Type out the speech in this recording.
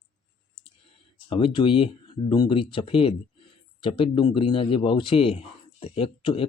હવે જોઈએ ડુંગળી સફેદ. સફેદ ડુંગળીના જે ભાવ છે તે 101.